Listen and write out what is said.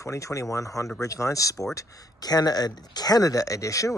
2021 Honda Ridgeline Sport Canada Edition.